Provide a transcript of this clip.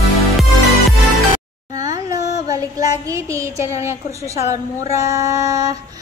Halo, balik lagi di channelnya Kursus Salon Murah.